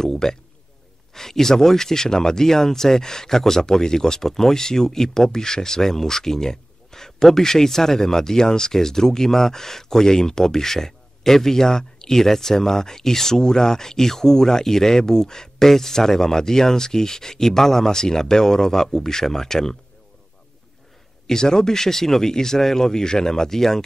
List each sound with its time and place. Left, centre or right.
0.0 s speech: centre
21.3 s speech: centre